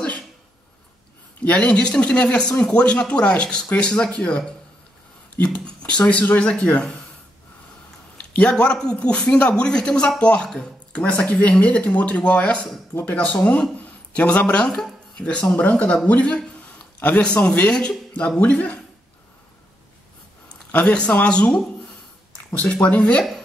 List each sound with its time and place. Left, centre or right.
1.4 s speech: centre
8.3 s speech: centre
20.8 s speech: centre